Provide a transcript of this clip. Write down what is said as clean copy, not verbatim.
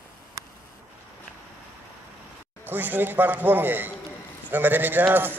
Kuźnik Bartłomiej z numerem 11.